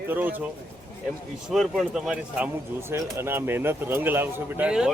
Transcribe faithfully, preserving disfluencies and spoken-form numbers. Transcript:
કરો છો એમ ઈશ્વર પણ તમારી સામું જોશે અને આ મહેનત રંગ લાવશે બેટા.